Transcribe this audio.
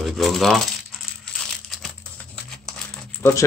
Wygląda. Ta